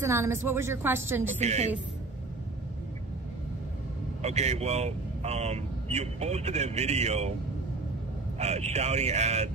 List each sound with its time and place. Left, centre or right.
0.0 s a woman's voice: centre
1.4 s speech: right
4.2 s speech: right
8.4 s speech: right